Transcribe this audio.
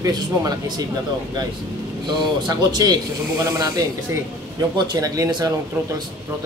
Pesos mo, malaki save na to, guys. So sa kotse, susubukan naman natin kasi yung kotse naglinis na ng throttle.